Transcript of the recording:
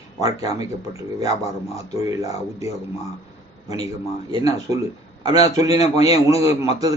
வாழ்க்கை அமைக்கப்பட்டிருக்கு? வியாபாரமா, தொழிலா, உத்தியோகமா, வணிகமா, என்ன சொல்லு அப்படின்னா சொல்லினே ஏன் உனக்கு மற்றது.